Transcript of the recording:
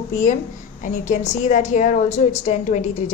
p.m. and you can see that here also it's 10:23.